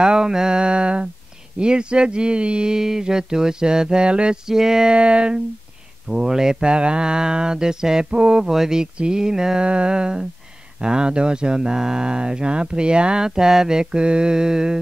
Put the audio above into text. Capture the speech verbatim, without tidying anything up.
Ils se dirigent tous vers le ciel. Pour les parents de ces pauvres victimes, rendons hommage en priant avec eux.